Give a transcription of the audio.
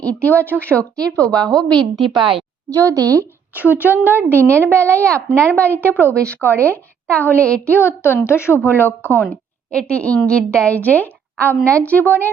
ইতিবাচক শক্তির প্রবাহ বৃদ্ধি পায়। যদি ছুচন্দর দিনের বেলায় আপনার বাড়িতে প্রবেশ করে, তাহলে এটি অত্যন্ত শুভ লক্ষণ। এটি ইঙ্গিত দেয় যে আপনার জীবনের।